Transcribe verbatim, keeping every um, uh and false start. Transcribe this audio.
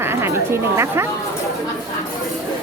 อาหารอีกทีหนึ่งนะคะ